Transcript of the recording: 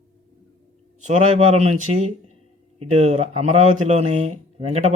సూరాయపాలెం నుంచి ఇటు అమరావతిలోని వెంకట.